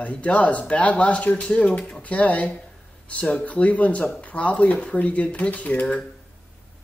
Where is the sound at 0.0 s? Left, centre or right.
Left.